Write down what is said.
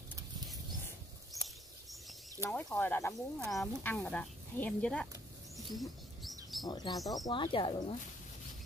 Nói thôi là đã muốn ăn rồi đó, thèm chứ đó. Rồi rau tốt quá trời luôn á.